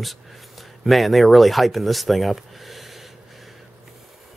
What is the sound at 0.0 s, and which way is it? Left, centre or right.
Speech, centre.